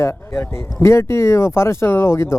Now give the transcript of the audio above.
BRT ಫಾರೆಸ್ಟಲ್ಲೆಲ್ಲ ಹೋಗಿದ್ದು.